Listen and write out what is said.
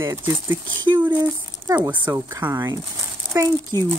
That just the cutest. That was so kind. Thank you,